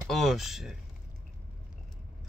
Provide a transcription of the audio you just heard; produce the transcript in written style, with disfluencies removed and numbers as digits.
Oh shit.